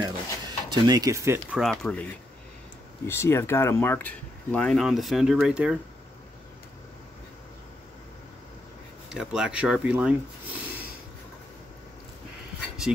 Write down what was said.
Metal to make it fit properly. You see I've got a marked line on the fender right there. That black Sharpie line. So you